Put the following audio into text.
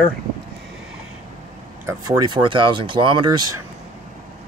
At 44,000 kilometers.